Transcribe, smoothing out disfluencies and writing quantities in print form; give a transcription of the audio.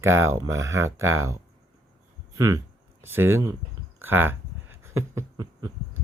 9 มา 59 ซึ้งค่ะ